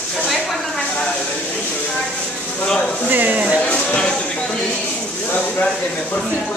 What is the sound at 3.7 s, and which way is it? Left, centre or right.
Speech, centre.